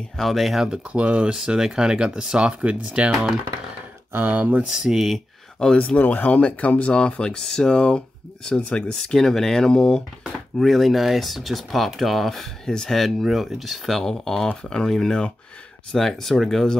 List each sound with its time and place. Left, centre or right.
0.2 s speech: centre
0.8 s speech: right
1.3 s speech: centre
3.1 s speech: centre
4.3 s speech: right
4.6 s speech: centre
5.8 s speech: left
6.4 s speech: left
10.6 s speech: centre
12.6 s speech: centre